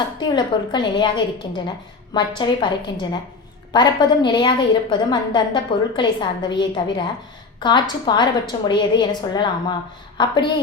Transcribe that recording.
சக்தியுள்ள பொருட்கள் நிலையாக இருக்கின்றன, மற்றவை பறக்கின்றன. பறப்பதும் நிலையாக இருப்பதும் அந்தந்த பொருட்களை சார்ந்தவையே தவிர காற்று பாரபட்சமுடையது என சொல்லலாமா? அப்படியே.